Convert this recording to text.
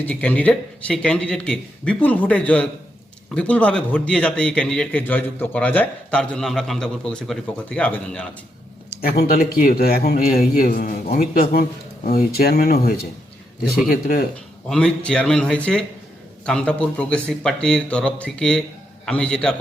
যে ক্যান্ডিডেট, সেই ক্যান্ডিডেটকে বিপুল ভোটে বিপুলভাবে ভোট দিয়ে যাতে এই ক্যান্ডিডেটকে জয়যুক্ত করা যায়, তার জন্য আমরা কামতাপুর প্রোগ্রেসিভ পার্টির পক্ষ থেকে আবেদন জানাচ্ছি। এখন তাহলে কি হতো? এখন অমিত তো এখন ওই চেয়ারম্যানও হয়েছে, তো সেক্ষেত্রে অমিত চেয়ারম্যান হয়েছে। কামতাপুর প্রোগ্রেসিভ পার্টির তরফ থেকে আমি যেটা